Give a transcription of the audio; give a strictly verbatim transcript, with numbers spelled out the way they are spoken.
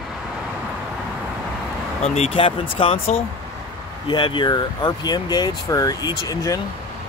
On the captain's console, you have your R P M gauge for each engine.